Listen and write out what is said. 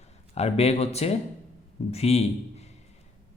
আর বেগ হচ্ছে ভি।